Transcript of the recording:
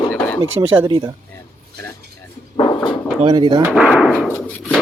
Maiksi masyado dito. Ayan. Okay na. Ayan. Okay na dito?